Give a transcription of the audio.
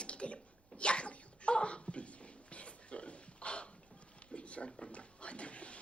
Gidelim yakalayalım. Sen önden. Hadi.